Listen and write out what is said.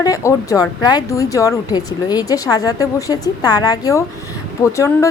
ওর জ্বর, প্রায় 2 জ্বর উঠেছিল। এই যে সাজাতে বসেছি, তার আগেও প্রচণ্ড।